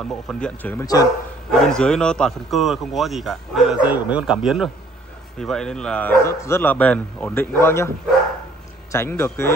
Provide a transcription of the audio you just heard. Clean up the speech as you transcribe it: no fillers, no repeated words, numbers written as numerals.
Toàn bộ phần điện chuyển lên bên trên. Thì bên dưới nó toàn phần cơ, không có gì cả. Đây là dây của mấy con cảm biến rồi. Vì vậy nên là rất rất là bền, ổn định các bác nhé. Tránh được cái.